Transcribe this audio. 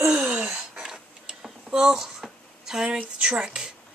Ugh. Well, time to make the trek.